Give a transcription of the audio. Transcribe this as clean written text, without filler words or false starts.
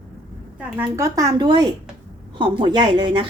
จากนั้นก็ตามด้วย หอมหัวใหญ่เลยนะคะ